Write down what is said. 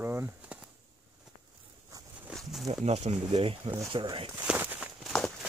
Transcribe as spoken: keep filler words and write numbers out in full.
Run. Got nothing today, but that's alright.